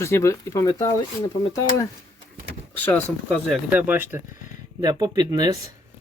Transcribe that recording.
Щось ніби і пам'ятали, і не пам'ятали. Ще раз вам показую, як. Де, бачите, йде попід низ.